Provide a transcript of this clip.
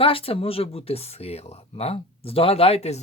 Яка ж це може бути сила? Да? Здогадайтесь.